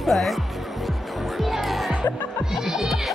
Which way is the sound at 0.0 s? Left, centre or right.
Centre.